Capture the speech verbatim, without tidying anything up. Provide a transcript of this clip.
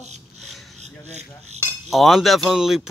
Yeah, there's that. Oh, I'm definitely.